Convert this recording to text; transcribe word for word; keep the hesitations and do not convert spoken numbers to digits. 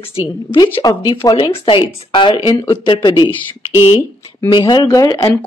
Which of the following sites are in Uttar Pradesh? A. Mehrgarh and